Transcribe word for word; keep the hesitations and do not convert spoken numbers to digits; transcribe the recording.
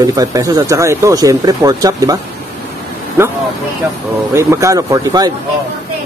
twenty-five pesos. At saka ito, syempre, pork chop, di ba? No? Oh, pork chop. Okay, magkano? forty-five. Oh.